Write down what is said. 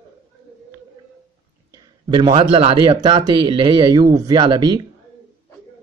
بالمعادلة العادية بتاعتي اللي هي U V على P.